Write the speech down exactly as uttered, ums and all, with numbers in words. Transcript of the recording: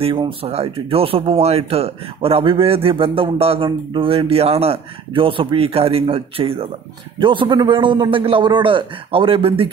ദൈവം സഹായിച്ചു. ജോസഫുമായിട്ട് ഒരു അവിഭേദ്യ ബന്ധമുണ്ടാകാൻ വേണ്ടിയാണ് ജോസഫ് ഈ കാര്യങ്ങൾ ചെയ്തത്. ജോസഫിന് വേണമെന്നുണ്ടെങ്കിൽ അവരോട് അവരെ ബന്ധിക്കുക.